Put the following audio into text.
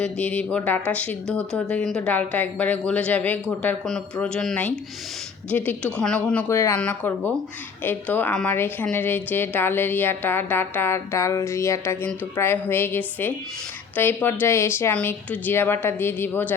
দিয়ে দিব। ডাটা সিদ্ধ হতে হতে কিন্তু ডালটা একবারে গলে যাবে, ঘোটার কোনো প্রয়োজন নাই, যেহেতু একটু ঘন ঘন করে রান্না করব। এই তো আমার এখানের এই যে ডালের ইয়াটা, ডাটা ডাল ইয়াটা কিন্তু প্রায় হয়ে গেছে। তো এই পর্যায়ে এসে আমি একটু জিরা বাটা দিয়ে দিব।